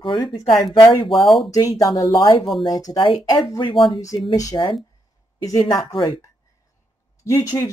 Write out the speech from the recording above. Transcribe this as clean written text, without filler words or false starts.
Group. It's going very well. Dee done a live on there today. Everyone who's in mission is in that group. YouTube.